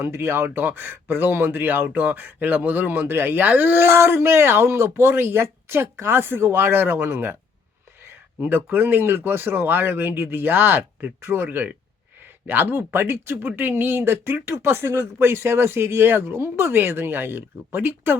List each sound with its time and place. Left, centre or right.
0.0 s speech: right